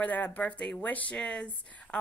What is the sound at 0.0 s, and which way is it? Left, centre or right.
A woman's voice, left.